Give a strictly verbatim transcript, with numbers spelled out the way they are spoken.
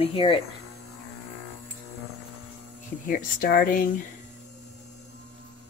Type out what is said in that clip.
Hear it. You can hear it starting.